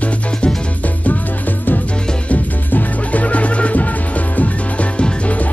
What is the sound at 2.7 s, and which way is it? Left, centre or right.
Music, left.